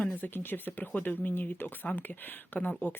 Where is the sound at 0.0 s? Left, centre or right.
Left.